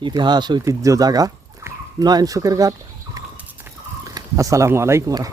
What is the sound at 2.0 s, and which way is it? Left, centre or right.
Speech, right.